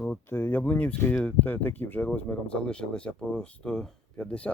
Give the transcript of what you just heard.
От Яблунівської такі вже розміром залишилися по 150.